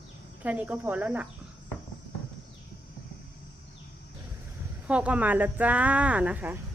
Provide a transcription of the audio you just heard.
แค่นี้ก็พอแล้วล่ะ พ่อก็มาแล้วจ้านะคะ